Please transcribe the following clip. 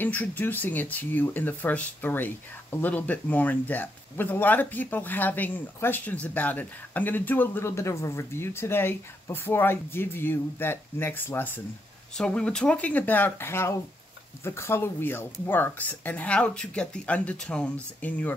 introducing it to you in the first three a little bit more in depth. With a lot of people having questions about it, I'm going to do a little bit of a review today before I give you that next lesson. So we were talking about how the color wheel works and how to get the undertones in your